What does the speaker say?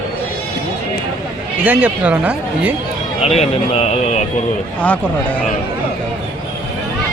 ఇదేం చెప్తున్నారన్నా ఇవి? అడగా నిన్న కుర్రోడు. ఆ కుర్రాడా? ఓకే.